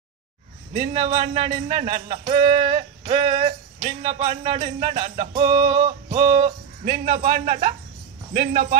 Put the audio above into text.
නින්න වන්න නින්න නන්න හේ හේ නින්න පන්න නින්න නන්න හෝ හෝ නින්න පන්නට නින්න.